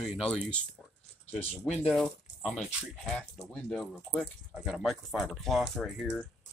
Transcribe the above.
Another use for it. So this is a window. I'm going to treat half of the window real quick. I've got a microfiber cloth right here.